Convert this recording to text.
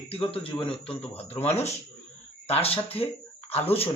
ব্যক্তিগত জীবনে অত্যন্ত ভদ্র মানুষ, তার সাথে আলোচনা।